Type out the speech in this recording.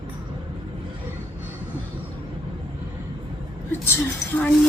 আচ্ছা, আর।